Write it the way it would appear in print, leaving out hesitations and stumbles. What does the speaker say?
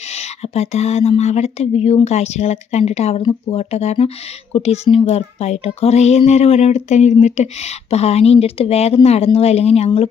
അപ്പോൾ അതാ നമ്മൾ അവിടുത്തെ വ്യൂവും കാഴ്ചകളൊക്കെ കണ്ടിട്ട് അവിടെ നിന്ന് പോകട്ടോ. കാരണം കുട്ടീസിനും വെറുപ്പായിട്ടോ കുറേ നേരം അവിടെ തന്നെ ഇരുന്നിട്ട്. അപ്പോൾ ഹാനി എന്റെ അടുത്ത് വേഗം നടന്നു, അല്ലെങ്കിൽ ഞങ്ങൾ.